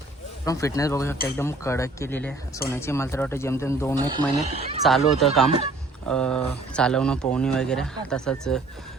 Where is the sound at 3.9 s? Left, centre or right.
Centre.